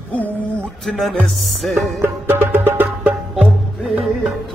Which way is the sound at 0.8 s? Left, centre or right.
Centre.